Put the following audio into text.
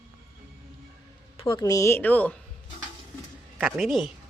พวกนี้ดู กัดไหมนี่